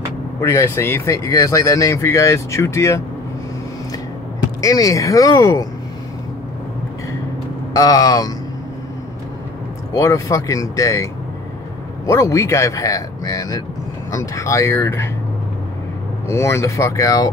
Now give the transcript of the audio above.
What do you guys think? You think you guys like that name for you guys? Chutia? Anywho, what a fucking day. What a week I've had, man. I'm tired. Worn the fuck out.